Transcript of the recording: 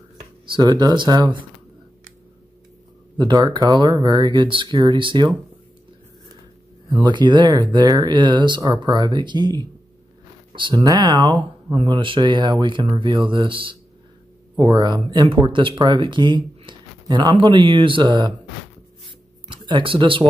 So it does have the dark color, very good security seal. And looky there, there is our private key. So now I'm going to show you how we can reveal this or import this private key. And I'm going to use Exodus.